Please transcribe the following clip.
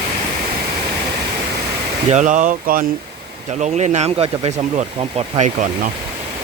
เดี๋ยวเราก่อนจะลงเล่นน้ำก็จะไปสำรวจความปลอดภัยก่อนเนาะ